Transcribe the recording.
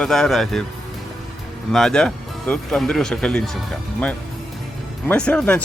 Фотографії. Надя, тут Андрюша Калінченко. Ми серед.